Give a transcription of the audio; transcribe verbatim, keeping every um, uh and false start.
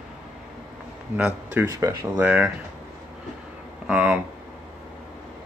Nothing too special there. Um,